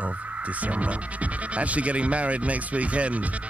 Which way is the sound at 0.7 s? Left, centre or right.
Right.